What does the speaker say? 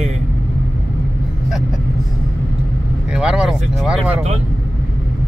Qué bárbaro, qué bárbaro.